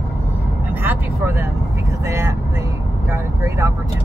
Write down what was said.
I'm happy for them because they got a great opportunity.